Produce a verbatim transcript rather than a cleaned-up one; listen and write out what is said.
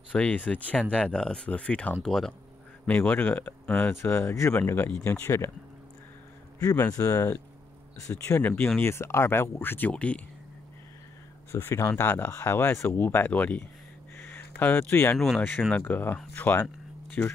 所以是潜在的是非常多的。美国这个，呃，是日本这个已经确诊，日本是是确诊病例是二百五十九例，是非常大的。海外是五百多例，它最严重的是那个船，就是。